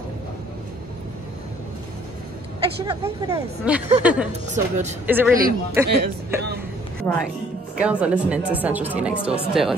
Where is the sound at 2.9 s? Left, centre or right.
Centre.